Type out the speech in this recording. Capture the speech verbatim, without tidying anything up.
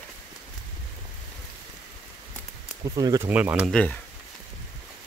꽃송이가 정말 많은데.